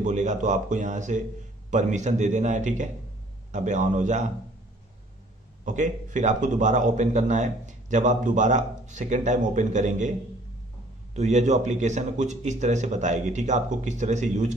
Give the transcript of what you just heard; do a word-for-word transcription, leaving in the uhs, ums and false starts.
बोलेगा तो आपको यहाँ से परमिशन दे देना है, ठीक है। अबे ऑन हो जा, ओके। फिर आपको दोबारा ओपन करना है। जब आप दोबारा second time open करेंगे तो यह जो एप्लीकेशन है कुछ इस तरह से बताएगी, ठीक है, आपको किस तरह से यूज।